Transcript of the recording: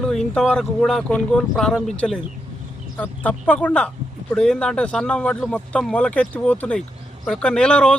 ఇంతవరకు కూడా కొనుగోలు ప్రారంభించలేదు. తప్పకుండా ఇప్పుడు ఏంటంటే సన్నం వడ్లు మొత్తం మొలకెత్తిపోతున్నాయి. ఒక నెల రోజు.